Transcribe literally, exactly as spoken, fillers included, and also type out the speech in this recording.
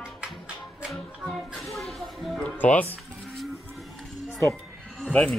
Класс. Стоп. Дай мне.